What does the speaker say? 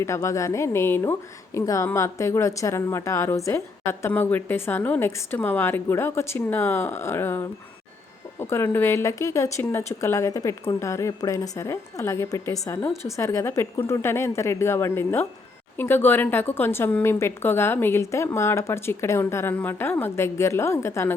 అవ్వగానే నేను ఇంకా మా అత్తయ్య కూడా వచ్చారనమాట ఆ రోజే. అత్తమ్మకు పెట్టేశాను. నెక్స్ట్ మా వారికి కూడా ఒక చిన్న ఒక 2 వేళ్ళకి ఇక చిన్న చుక్కలాగైతే పెట్టుకుంటారు ఎప్పుడైనా సరే, అలాగే పెట్టేశాను. చూసారు కదా పెట్టుకుంటుంటేనే ఎంత రెడ్గా పండిందో. ఇంకా గోరింటాకు కొంచెం మేము పెట్టుకోగా మిగిలితే మా ఆడపడుచు ఇక్కడే ఉంటారనమాట మాకు దగ్గరలో. ఇంకా తన.